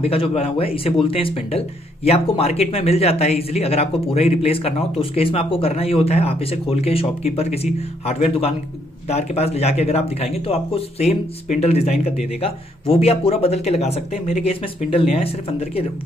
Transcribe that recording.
का जो बना हुआ है इसे बोलते हैं स्पिंडल। ये आपको मार्केट में मिल जाता है इजीली। अगर आपको पूरा ही रिप्लेस करना हो तो उस केस में आपको करना ही होता है, आप इसे खोल के शॉपकीपर किसी हार्डवेयर दुकानदार के पास ले जाके अगर आप दिखाएंगे तो आपको same spindle design का दे देगा, वो भी आप पूरा बदल के लगा सकते हैं। मेरे केस में स्पिंडल नहीं आया, सिर्फ अंदर के